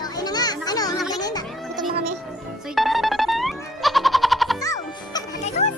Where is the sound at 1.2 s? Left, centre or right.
Centre.